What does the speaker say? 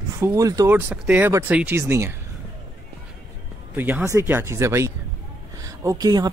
फूल तोड़ सकते हैं बट सही चीज़ नहीं है। तो यहाँ से क्या चीज़ है भाई? ओके, यहाँ।